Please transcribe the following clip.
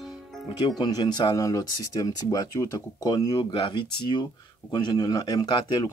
Ok, ou konn jwenn sa lan lòt sistèm ti bwat yo, tankou Kòn yo, Gravity yo, ou konn jwenn yo lan MKTel.